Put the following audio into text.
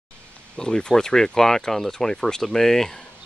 A little before 3 o'clock on the 21st of May.